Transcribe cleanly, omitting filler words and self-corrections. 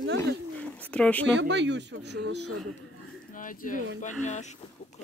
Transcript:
Страшно. Ой, я боюсь вообще лошадок. Надя, поняшку.